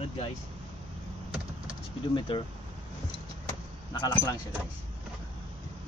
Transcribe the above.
Guys, speedometer, nakalock lang siya, guys.